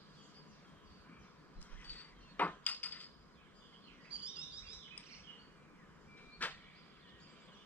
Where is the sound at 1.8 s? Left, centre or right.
Left.